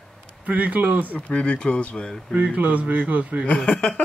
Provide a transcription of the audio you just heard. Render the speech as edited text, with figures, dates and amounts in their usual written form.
Pretty close. Pretty close, man. Pretty close, pretty close, pretty close.